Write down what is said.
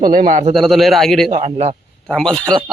तो लय मारतो त्याला, तर लय रागीट आहे. आणला, थांबा जरा.